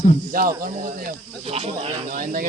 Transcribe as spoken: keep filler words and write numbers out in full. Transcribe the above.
যাও, কর্ম করতে যাও। নয়নদাকে।